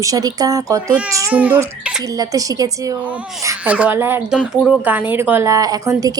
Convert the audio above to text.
তুষারিকা কত সুন্দর চিল্লাতে শিখেছে ও, গলা একদম পুরো গানের গলা। এখন থেকে।